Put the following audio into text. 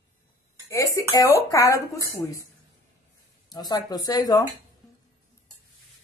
Esse é o cara do cuscuz. Vou mostrar aqui pra vocês, ó.